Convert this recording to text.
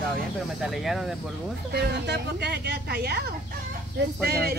Está bien, pero me taleguearon de por gusto. Pero usted, ¿por qué se queda callado? Usted.